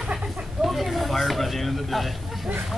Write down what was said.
You'll be fired by the end of the day.